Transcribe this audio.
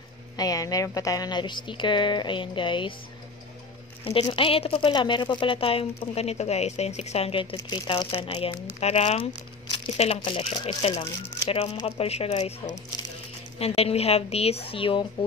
Ayan, meron pa tayong another sticker. Ayan, guys. And then, ay, ito pa pala. Meron pa pala tayong pang ganito, guys. Ayan, 600 to 3,000. Ayan, parang isa lang pala siya. Isa lang. Pero makapal siya, guys. Oh. And then, we have this, yung